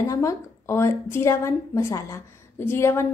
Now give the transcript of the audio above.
नमक और जीरावन मसाला। तो जीरावन।